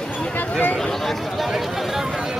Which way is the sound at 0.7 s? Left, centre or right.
Centre.